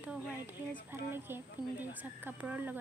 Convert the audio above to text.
তো white hills ভাল লাগে পিন্ধি চব কাপোৰৰ লগত।